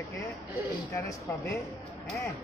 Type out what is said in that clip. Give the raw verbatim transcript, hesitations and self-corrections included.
থেকে ইন্টারেস্ট পাবে, হ্যাঁ।